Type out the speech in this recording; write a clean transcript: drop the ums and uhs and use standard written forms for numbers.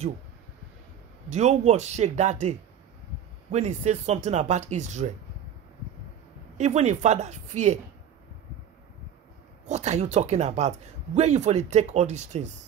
The whole world shake that day when he said something about Israel. Even his father fear. What are you talking about? Where you for dey take all these things?